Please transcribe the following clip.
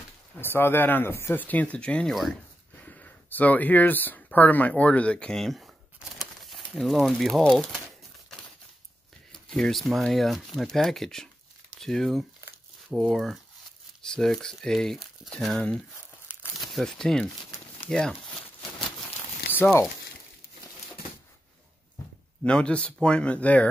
I saw that on the 15th of January. So here's part of my order that came. And lo and behold, here's my package. 2, 4, 6, 8, 10, 15. Yeah. So, no disappointment there.